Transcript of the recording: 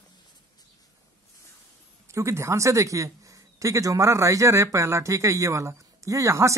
क्योंकि ध्यान से देखिए, ठीक है, जो हमारा राइजर है पहला, ठीक है, ये वाला, ये यहाँ से।